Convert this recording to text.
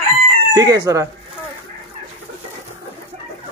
ठीक आहे सरा.